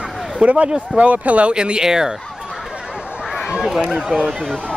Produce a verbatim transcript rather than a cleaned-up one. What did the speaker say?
What if I just throw a pillow in the air? You could lend your pillow to the